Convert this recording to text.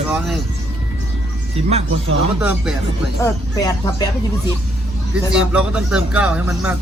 2ไง 10มากกว่าสอง เราก็เติม8ลงไป เออ8ถ้า8ไม่ถึง10 เป็น10เราก็ต้องเติม9ให้มันมาก